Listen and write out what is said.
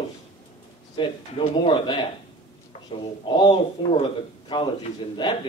Said no more of that. So all four of the colleges in that